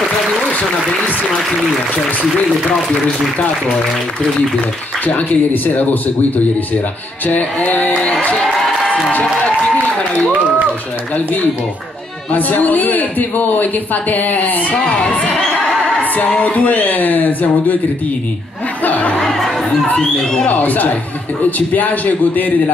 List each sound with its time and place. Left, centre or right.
0.5 s speech: left
5.0 s a woman's voice: left
12.3 s a woman's voice: left
14.8 s crowd: left
16.3 s speech: left
16.5 s a woman's voice: left
18.9 s speech: left
19.2 s chatter: centre
20.4 s a woman's voice: left